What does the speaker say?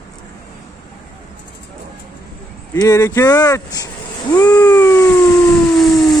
1, 2, 3. Woo!